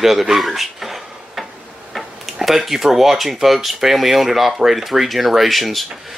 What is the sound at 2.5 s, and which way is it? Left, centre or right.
Speech, centre.